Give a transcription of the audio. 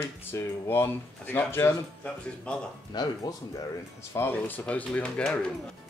3, 2, 1. It's not German. That was his mother. No, he was Hungarian. His father was supposedly Hungarian.